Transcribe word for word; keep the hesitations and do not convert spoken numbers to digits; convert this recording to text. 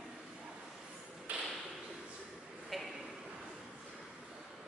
Okay.